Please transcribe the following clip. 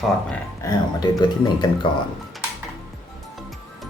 ทอดมาอ้าวมาดูตัวที่ 1 กันก่อน